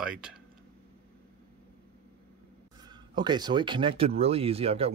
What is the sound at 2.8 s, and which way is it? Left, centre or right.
Speech, centre.